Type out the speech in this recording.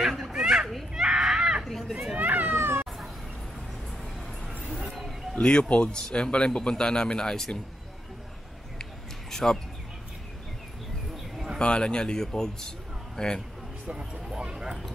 Leopold's. Ayan pala yung pupuntahan namin na ice cream shop. Pangalan niya, Leopold's. Ayan.